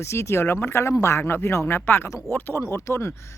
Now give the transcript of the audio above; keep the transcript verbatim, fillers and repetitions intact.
สี่เที่ยวแล้วมันก็ลำบากเนาะพี่น้องนะป้าก็ต้องอดทนอดทน